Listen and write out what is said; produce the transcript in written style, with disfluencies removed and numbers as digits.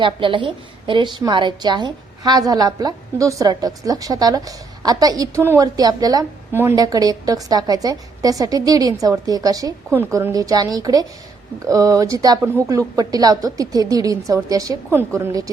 आपल्याला ही रेष मारायची आहे. हा झाला आपला दुसरा टक्स, लक्षात आलं. आता इथून वरती आपल्याला मोंढ्याकडे एक टक्स टाकायचा आहे, त्यासाठी 1.5 इंचावरती एक अशी खून करून घ्यायची आणि इकडे जिथे आपण हुक लुक पट्टी लावतो तिथे 1.5 इंचावरती अशी खून करून घ्यायची.